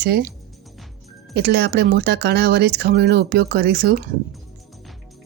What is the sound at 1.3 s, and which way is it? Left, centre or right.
Speech, right.